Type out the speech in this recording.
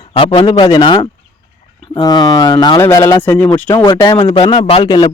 அப்போ வந்து பார்த்தீங்கன்னா நாங்களும் வேலையெல்லாம் செஞ்சு முடிச்சிட்டோம். ஒரு டைம் வந்து பார்த்தீங்கன்னா பால்கனியில்.